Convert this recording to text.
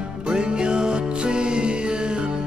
Bring your tea.